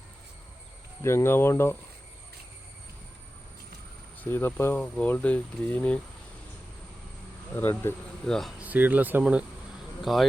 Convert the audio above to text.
ഗംഗാബോണ്ടോ, സീതപ്പഴം, gold, green, red. ഇതാ seedless lemon കായ.